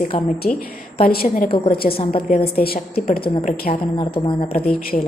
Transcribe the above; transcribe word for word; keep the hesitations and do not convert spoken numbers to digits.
Committee പലിശ നിരക്ക് കുറച്ച് സമ്പദ് വ്യവസ്ഥയെ ശക്തിപ്പെടുത്തുന്ന പ്രഖ്യാപനം നടത്തുമോ എന്ന പ്രതീക്ഷയിലാണ്.